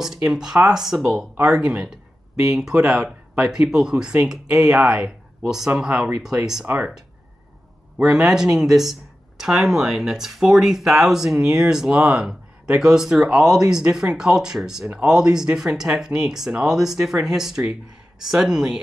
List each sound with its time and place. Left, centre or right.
0.0 s speech: centre
6.6 s speech: centre
8.1 s speech: centre